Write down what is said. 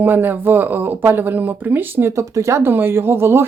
У мене в опалювальному приміщенні, тобто, я думаю, його вологість.